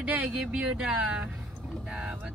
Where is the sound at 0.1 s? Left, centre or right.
Centre.